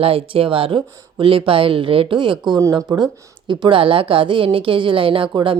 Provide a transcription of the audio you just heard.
అలా ఇచ్చేవారు ఉల్లిపాయల రేటు ఎక్కువ ఉన్నప్పుడు. ఇప్పుడు అలా కాదు, ఎన్ని కేజీలు అయినా కూడా.